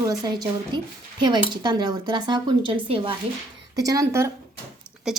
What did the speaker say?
तुळस ह्याच्यावरती ठेवायची तांदळावर. तर असा हा कुंचन सेवा आहे. त्याच्यानंतर.